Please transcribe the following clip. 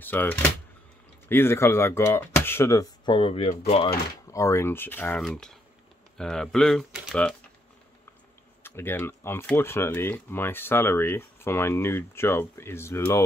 So these are the colors I got. I should have probably have gotten orange and blue, but again, unfortunately, my salary for my new job is low.